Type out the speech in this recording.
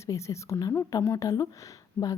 వేసేసుకున్నాను. టమోటాలు బాగా.